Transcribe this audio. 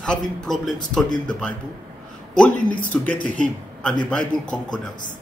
Having problems studying the Bible only needs to get a hymn and a Bible concordance.